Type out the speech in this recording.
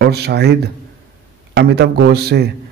और शाहिद अमिताभ घोष से।